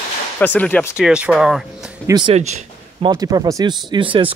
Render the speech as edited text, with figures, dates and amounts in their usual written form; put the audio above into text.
Facility upstairs for our usage, multi-purpose uses.